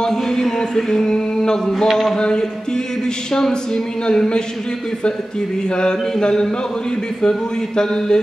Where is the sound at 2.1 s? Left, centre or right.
Left.